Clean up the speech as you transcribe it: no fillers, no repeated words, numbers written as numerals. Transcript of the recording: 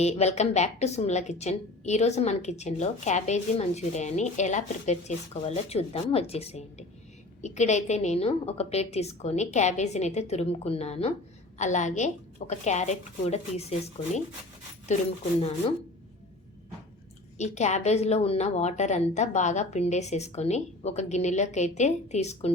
Welcome back to Sumala kitchen. ఈరోజు మన కిచెన్లో క్యాబేజీ మంచూరియాని ఎలా ప్రిపేర్ చేసుకోవాలో చూద్దాం, వచ్చేసేయండి. ఇక్కడైతే నేను ఒక ప్లేట్ తీసుకొని క్యాబేజీని అయితే తురుముకున్నాను. అలాగే ఒక క్యారెట్ కూడా తీసేసుకొని తురుముకున్నాను. ఈ క్యాబేజీలో ఉన్న వాటర్ అంతా బాగా పిండేసేసుకొని ఒక గిన్నెలోకి అయితే తీసుకుంటున్నాను.